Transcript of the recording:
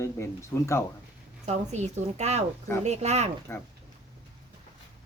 เป็น09ครับ 2409 คือเลขล่าง ครับ